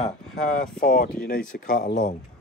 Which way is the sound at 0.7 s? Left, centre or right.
Left.